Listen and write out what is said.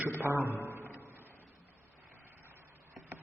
Pan.